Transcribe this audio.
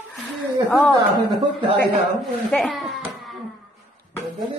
Oh. Daya mo. Te. Dali.